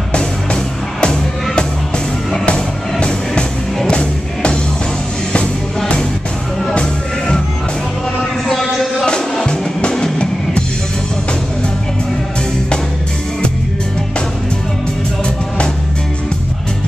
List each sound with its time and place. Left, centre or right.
1.0 s music: left
6.7 s music: left
8.5 s a sound: centre
9.5 s music: left